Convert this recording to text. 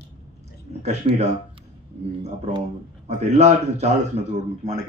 காஷ்மீரா, அப்புறம் மற்ற எல்லா ஆர்டிஸ்டும், சார்லஸ் ஒரு முக்கியமான.